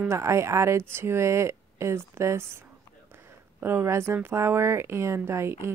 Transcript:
That I added to it is this little resin flower, and I